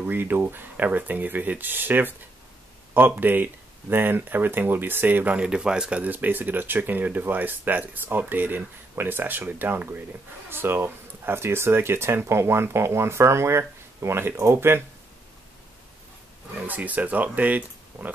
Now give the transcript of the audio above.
Redo everything. If you hit shift update, then everything will be saved on your device, because it's basically just tricking your device that it's updating when it's actually downgrading. So after you select your 10.1.1 firmware, you want to hit open. And you see it says update. You want to